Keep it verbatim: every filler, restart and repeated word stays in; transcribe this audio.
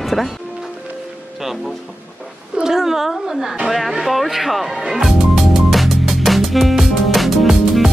走吧。这样包场吗？真的吗？我俩包场。